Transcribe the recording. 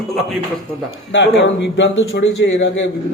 এই প্রশ্নটা। না, কারণ বিভ্রান্ত ছড়িয়েছে এর আগে বিভিন্ন।